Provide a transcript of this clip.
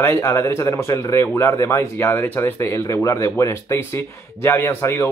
A la derecha tenemos el regular de Miles y a la derecha de este el regular de Gwen Stacy. Ya habían salido